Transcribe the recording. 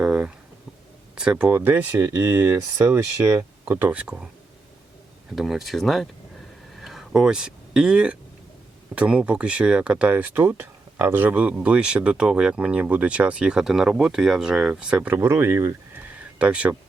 Це по Одесі і селище Котовського. Я думаю, всі знають. Ось. І тому поки що я катаюсь тут, а вже ближче до того, як мені буде час їхати на роботу, я вже все приберу і так, щоб.